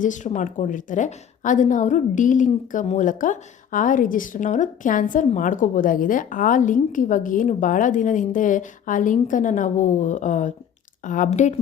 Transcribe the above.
Register ಮಾಡ್ಕೊಂಡಿರ್ತಾರೆ. ಅದನ್ನು ಅವರು ಡಿಲಿಂಕ್ ಮೂಲಕ ಆ ರಿಜಿಸ್ಟರ್ನ ಅವರು ಕ್ಯಾನ್ಸಲ್ ಮಾಡ್ಕೋಬೋದಾಗಿದೆ. ಆ ಲಿಂಕ್ ಇವಾಗ ಏನು ಭಾಳ ದಿನದ ಹಿಂದೆ ಆ ಲಿಂಕನ್ನು ನಾವು ಅಪ್ಡೇಟ್.